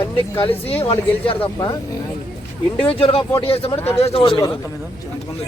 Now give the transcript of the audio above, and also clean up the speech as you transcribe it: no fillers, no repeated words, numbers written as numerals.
అన్ని కలిసి వాళ్ళు గెలిచారు తప్ప ఇండివిజువల్ గా పోటీ చేస్తామంటే తెలుగుదేశం ఓడిపోతుంది.